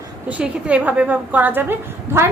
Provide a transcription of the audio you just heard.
তো সেই ক্ষেত্রে এভাবে এভাবে করা যাবে। ধরেন।